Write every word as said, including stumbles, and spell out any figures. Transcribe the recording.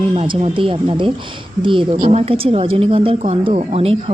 মাঝে মধ্যেই আপনাদের দিয়ে দেবো। আমার কাছে রজনীগন্ধার কন্দ অনেক।